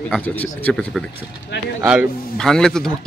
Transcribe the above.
আচ্ছা, চেপে চেপে দেখছেন। আর ভাঙলে তো ধরতে।